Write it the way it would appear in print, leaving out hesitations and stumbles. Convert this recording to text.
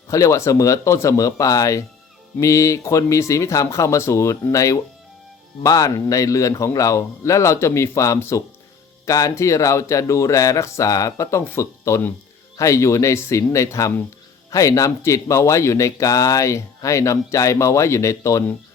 เขาเรียกว่าเสมอต้นเสมอปลาย มีคนมีศีลมีธรรมเข้ามาสู่ใน บ้านในเรือนของเรา และเราจะมีความสุข การที่เราจะดูแลรักษาก็ต้องฝึกตน ให้อยู่ในศีลในธรรม ให้นำจิตมาไว้อยู่ในกาย ให้นำใจมาไว้อยู่ในตน